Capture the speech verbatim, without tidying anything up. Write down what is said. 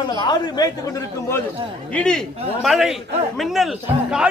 ஆடு மேய்த்துக் கொண்டிருக்கும் போது இடி, மழை, மின்னல்.